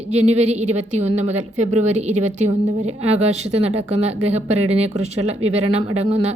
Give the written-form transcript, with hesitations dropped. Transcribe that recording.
ജനുവരി 21 മുതൽ ഫെബ്രുവരി 21 വരെ ആകാശത്ത് നടക്കുന്ന ഗ്രഹപ്പരേഡിനെക്കുറിച്ചുള്ള വിവരണം അടങ്ങുന്ന.